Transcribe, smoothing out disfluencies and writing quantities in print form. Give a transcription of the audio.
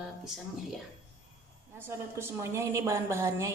Pisangnya ya. Nah sahabatku semuanya, ini bahan-bahannya.